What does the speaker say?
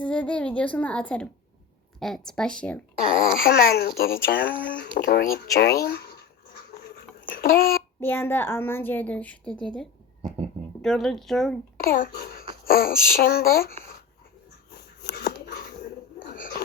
Size de videosunu atarım. Evet, başlayalım. Hemen geleceğim. Geleceğim. Bir anda Almanca'ya dönüştü dedi. Geleceğim. Şimdi.